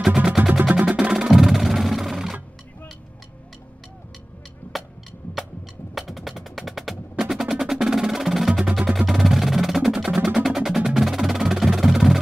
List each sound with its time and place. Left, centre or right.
0.6 s music: right
0.8 s percussion: centre
1.3 s music: centre
5.9 s percussion: centre
11.0 s music: centre